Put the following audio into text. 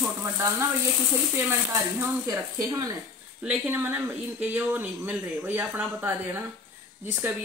मत डालना भाई, ये किसी की पेमेंट आ रही है, उनके रखे हैं मैंने, लेकिन मैंने इनके ये वो नहीं मिल रहे भाई, अपना बता देना जिसका भी।